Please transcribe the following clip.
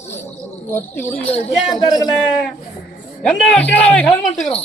ஒத்தி கூட. ஏன் தரகல? எந்த வக்காலாவை கலகம் பண்ணிட்டுக்கிறோம்?